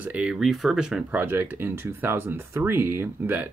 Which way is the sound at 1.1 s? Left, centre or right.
Right.